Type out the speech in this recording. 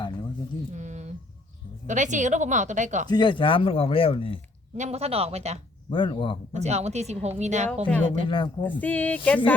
นี่ว่าจังซี่ อืมตัวได้สี่ก็ต้องผมเหมาตัวได้เกาะ 473มันออกแล้วนี่ ยังบ่ทันออกไหมจ๊ะ มันออก มันจะออกวันที่16มีนาคม 16 นี่จ้ะ มีนาคม 473